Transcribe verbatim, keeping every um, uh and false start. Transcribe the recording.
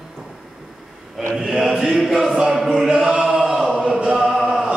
Не один казак гулял, да.